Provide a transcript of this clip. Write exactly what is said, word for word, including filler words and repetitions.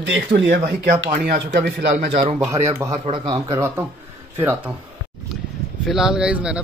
देख तो लिया भाई क्या पानी आ चुका है। अभी फिलहाल मैं जा रहा हूँ बाहर यार, बाहर थोड़ा काम करवाता हूँ फिर आता हूँ। फिलहाल गाइज मैं ना।